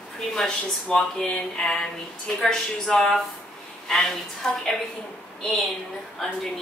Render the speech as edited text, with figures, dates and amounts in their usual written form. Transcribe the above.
Pretty much just walk in and we take our shoes off and we tuck everything in underneath.